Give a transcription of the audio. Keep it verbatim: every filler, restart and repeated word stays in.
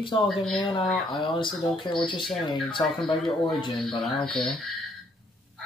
Keep talking, man. I, I honestly don't care what you're saying. You're talking about your origin, but I don't care.